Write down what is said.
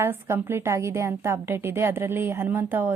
Task complete ಆಗಿದೆ ಅಂತ update ಇದೆ. ಅದರಲ್ಲಿ ಹನುಮಂತ ಅವರು.